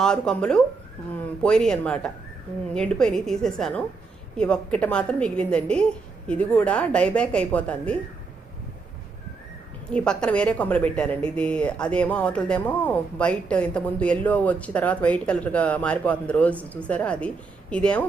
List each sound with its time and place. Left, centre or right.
0.0 s a woman's voice: centre
9.9 s a woman's voice: centre